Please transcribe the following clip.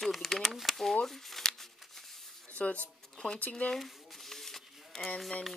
Do a beginning fold so it's pointing there, and then